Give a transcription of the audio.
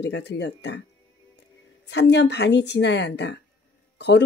소리가 들렸다. 3년 반이 지나야 한다.